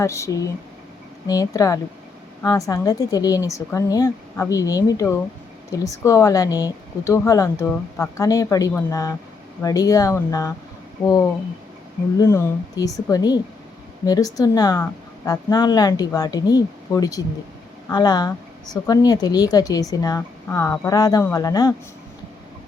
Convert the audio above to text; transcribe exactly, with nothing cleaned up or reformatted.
మహర్షి నేత్రాలు. ఆ సంగతి తెలియని సుకన్య అవి ఏమిటో తెలుసుకోవాలనే కుతూహలంతో పక్కనే పడివున్న వడిగా ఉన్న ఓ ముల్లును తీసుకొని మెరుస్తున్న రత్నాల్లాంటి వాటిని పొడిచింది. అలా సుకన్య తెలియక చేసిన ఆ అపరాధం వలన.